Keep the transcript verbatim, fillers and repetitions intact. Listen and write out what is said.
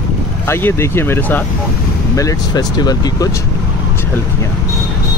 आइए देखिए मेरे साथ मिलेट्स फेस्टिवल की कुछ झलकियाँ।